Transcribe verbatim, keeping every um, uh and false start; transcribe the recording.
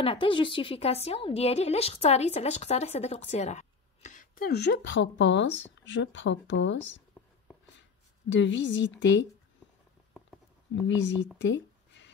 نعطي justification ديالي علاش اختاريت، علاش اقترحت هذاك الاقتراح. Je propose je propose de visiter visiter.